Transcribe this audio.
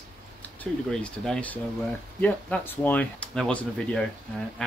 2 degrees today, so yeah, that's why there wasn't a video out.